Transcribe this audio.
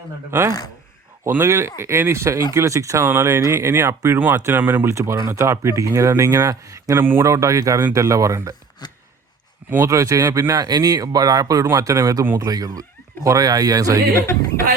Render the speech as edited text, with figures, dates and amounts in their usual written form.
ഒന്നുകിൽ ഇനി എനിക്കുള്ള ശിക്ഷ എന്ന് പറഞ്ഞാൽ ഇനി അപ്പിടുമ്പോൾ അച്ഛനും അമ്മേനെ വിളിച്ച് പറയണം, അച്ഛാ അപ്പിട്ടിക്ക് ഇങ്ങനെ ഇങ്ങനെ ഇങ്ങനെ മൂടൗട്ടാക്കി കരഞ്ഞിട്ടല്ല പറയണ്ടേ. മൂത്രം ഒഴിച്ച് കഴിഞ്ഞാൽ പിന്നെ ഇനി ഡയപ്പർ ഇടുമ്പോൾ അച്ഛനെ മേത്ത് മൂത്രം ഒഴിക്കരുത്. കുറേ ആയി ഞാൻ സഹിക്കുന്നത്.